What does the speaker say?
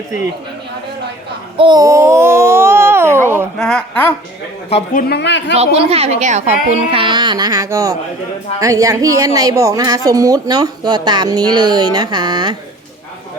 FC โอ้ แจ๋วนะฮะ เอ้า ขอบคุณมาก ๆ ครับ ขอบคุณค่ะพี่แก้วขอบคุณค่ะนะคะ ก็ อย่างที่แอนไนบอกนะคะ สมมุติเนาะก็ตามนี้เลยนะคะ